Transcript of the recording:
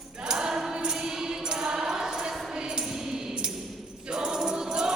Даруй літа щасливі, цьому.